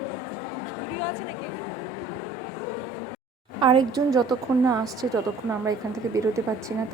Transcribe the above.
আরেকজন যতক্ষণ না আসছে ততক্ষণ আমরা এখান থেকে বেরোতে পারছি না।